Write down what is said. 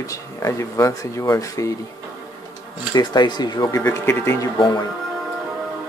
Advanced Warfare. Vamos testar esse jogo e ver o que que ele tem de bom aí.